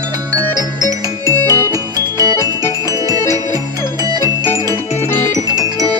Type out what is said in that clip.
(no speech)